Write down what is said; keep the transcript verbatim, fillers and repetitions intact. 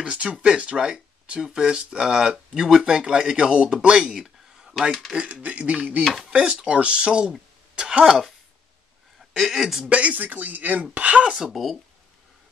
It's two fists, right? Two fists. Uh, you would think like it could hold the blade. Like the, the, the fists are so tough, it's basically impossible.